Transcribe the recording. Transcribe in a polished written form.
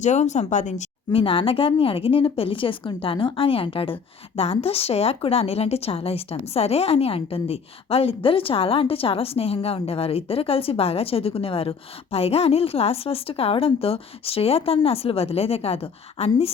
ఉద్యోగం సంపాదించి మీ నాన్నగారిని అడిగి నేను పెళ్లి చేసుకుంటాను అని అంటాడు. దాంతో శ్రేయకు కూడా అనిల్ అంటే చాలా ఇష్టం. సరే అని అంటుంది. వాళ్ళిద్దరూ చాలా అంటే చాలా స్నేహంగా ఉండేవారు. ఇద్దరు కలిసి బాగా చదువుకునేవారు. పైగా అనిల్ క్లాస్ ఫస్ట్ కావడంతో శ్రేయ తనని అసలు వదిలేదే కాదు. అన్ని.